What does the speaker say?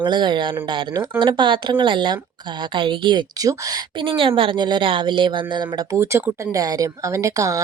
കഴുകാനുണ്ടായിരുന്നു. അങ്ങനെ പാത്രങ്ങളെല്ലാം കഴുകി വെച്ചു. പിന്നെ ഞാൻ പറഞ്ഞല്ലോ രാവിലെ വന്ന നമ്മുടെ പൂച്ചക്കുട്ടന്റെ കാര്യം, അവന്റെ.